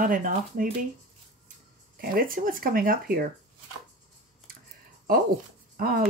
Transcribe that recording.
Not enough, maybe. Okay, let's see what's coming up here. Oh,